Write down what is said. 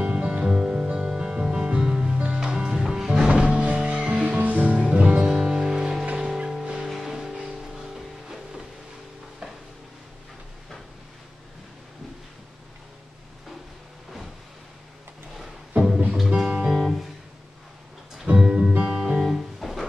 (no speech)